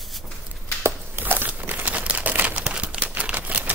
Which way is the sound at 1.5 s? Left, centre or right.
Right.